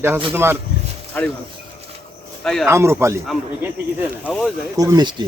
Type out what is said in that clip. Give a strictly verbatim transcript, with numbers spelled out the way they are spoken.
এটা হচ্ছে তোমার আম্রপালি, খুব মিষ্টি।